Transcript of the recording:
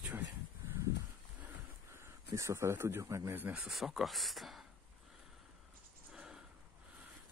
Úgyhogy visszafele tudjuk megnézni ezt a szakaszt.